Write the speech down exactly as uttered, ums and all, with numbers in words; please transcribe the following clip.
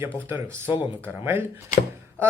Я повторив солону карамель.